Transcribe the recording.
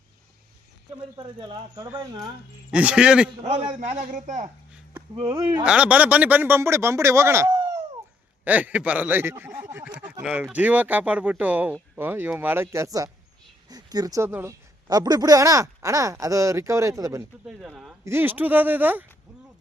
ಏನು? ಅಣ್ಣ, ಬನ್ನಿ ಬನ್ನಿ ಬನ್ನಿ, ಬಂದ್ಬಿಡಿ ಬಂದ್ಬಿಡಿ, ಹೋಗೋಣ. ಏಯ್, ಬರಲ್ಲ. ನಾವು ಜೀವ ಕಾಪಾಡ್ಬಿಟ್ಟು ಇವ ಮಾಡೋ ಕೆಲಸ ಕಿರ್ಚೋದು ನೋಡು. ಬಿಡಿ ಬಿಡಿ ಅಣ್ಣ, ಅಣ್ಣ, ಅದು ರಿಕವರಿ ಆಯ್ತದ, ಬನ್ನಿ. ಇದು ಇಷ್ಟು ಇದು.